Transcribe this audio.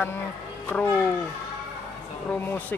Kru musik.